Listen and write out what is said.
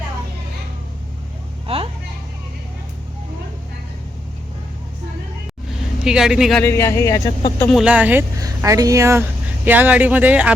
आ? ही गाडी निघालेली आहे. याच्यात फक्त मुलं आहेत आणि या गाडीमध्ये.